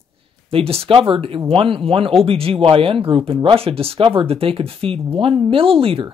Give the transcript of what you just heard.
They discovered, one OBGYN group in Russia discovered that they could feed 1 milliliter.